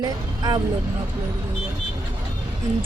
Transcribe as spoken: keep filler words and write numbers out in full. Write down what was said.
આ બ્લોગમાં અપલોડ કર્યો. અને.